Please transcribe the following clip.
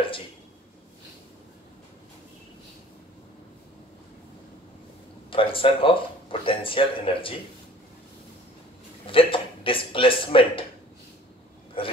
Energy, function of potential energy with displacement.